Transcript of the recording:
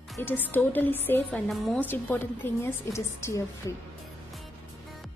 It is totally safe and the most important thing is it is tear free.